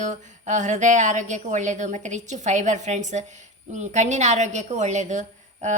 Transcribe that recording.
ಹೃದಯ ಆರೋಗ್ಯಕ್ಕೂ ಒಳ್ಳೆಯದು ಮತ್ತು rich fibre friends, ಕಣ್ಣಿನ ಆರೋಗ್ಯಕ್ಕೂ ಒಳ್ಳೆಯದು.